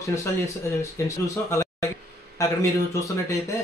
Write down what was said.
Install చేసి చూసాం. అలాగే అక్కడ మీరు చూస్తున్నట్టయితే.